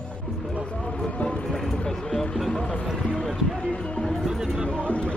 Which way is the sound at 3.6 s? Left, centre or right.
Left.